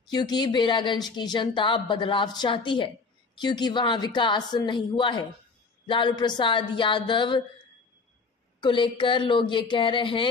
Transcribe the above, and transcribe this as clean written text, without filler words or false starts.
क्योंकि बेलागंज की जनता बदलाव चाहती है, क्योंकि वहां विकास नहीं हुआ है। लालू प्रसाद यादव को लेकर लोग ये कह रहे हैं।